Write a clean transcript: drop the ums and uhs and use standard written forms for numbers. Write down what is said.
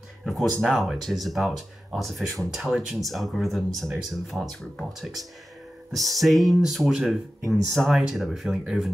And of course, now it is about artificial intelligence algorithms and also advanced robotics. The same sort of anxiety that we're feeling over